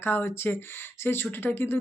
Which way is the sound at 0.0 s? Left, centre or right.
Left.